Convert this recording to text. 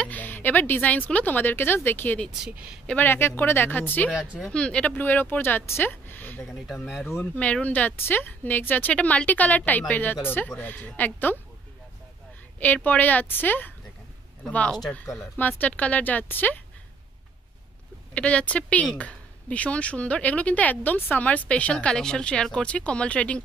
এবার ডিজাইনসগুলো তোমাদেরকে জাস্ট দেখিয়ে দিচ্ছি। এবার এক এক করে দেখাচ্ছি। এটা ব্লু এর ওপর যাচ্ছে। দেখেন, এটা মেরুন। মেরুন যাচ্ছে। নেক্সট যাচ্ছে এটা মাল্টি কালার টাইপের যাচ্ছে একদম। এরপরে যাচ্ছে wow, mustard colour. Mustard colour যাচ্ছে। এটা যাচ্ছে পিঙ্ক, ভীষণ সুন্দর। এগুলো কিন্তু একদম summer special collection share করছি কোমল ট্রেডিং।